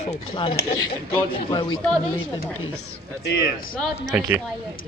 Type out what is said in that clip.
Planet where we can live in peace. Thank you.